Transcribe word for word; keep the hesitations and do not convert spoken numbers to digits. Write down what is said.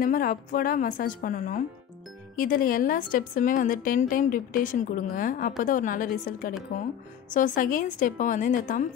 இந்த மாதிரி அப்வர்டாக மசாஜ் பண்ணணும். இதில் எல்லா ஸ்டெப்ஸுமே வந்து ten time repetition கொடுங்க, அப்போ தான் ஒரு நல்ல ரிசல்ட் கிடைக்கும். ஸோ செகண்ட் ஸ்டெப்பை வந்து இந்த தம்.